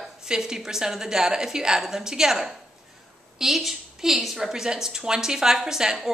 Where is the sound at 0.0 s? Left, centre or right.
Centre.